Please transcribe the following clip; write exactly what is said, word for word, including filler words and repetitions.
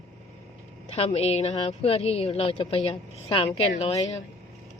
ทำเองนะคะ เพื่อที่เราจะประหยัดสามแก่นร้อยค่ะ